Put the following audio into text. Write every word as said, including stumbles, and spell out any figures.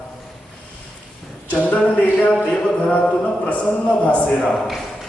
चंदनलेल्या देवघरातून Prasanna भासे Ram.